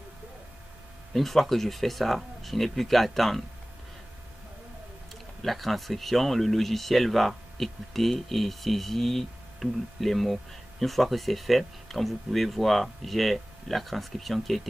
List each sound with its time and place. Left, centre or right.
1.1 s speech: centre
5.4 s speech: centre